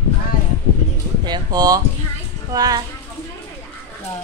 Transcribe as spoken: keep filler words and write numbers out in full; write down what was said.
Therefore, What?